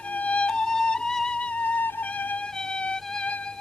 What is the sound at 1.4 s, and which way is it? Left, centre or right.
Music, left.